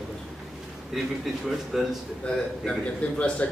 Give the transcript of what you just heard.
350 students girls. అదే, దానికి ఎంత ఇన్ఫ్రాస్ట్రక్చర్.